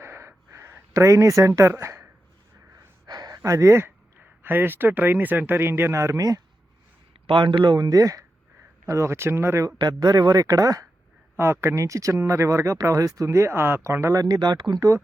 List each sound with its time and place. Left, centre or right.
0.0 s a sound: right
1.8 s a sound: right
2.7 s gasp: right
4.2 s speech: right
7.8 s speech: right
8.9 s speech: right
9.6 s speech: right
11.3 s speech: right
14.0 s speech: right